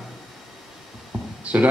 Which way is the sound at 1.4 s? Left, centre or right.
Right.